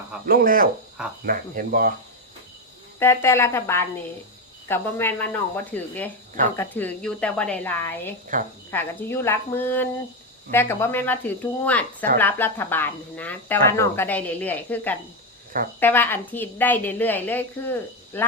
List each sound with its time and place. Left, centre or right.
0.3 s speech: right
3.0 s speech: centre
8.3 s speech: right
8.7 s speech: centre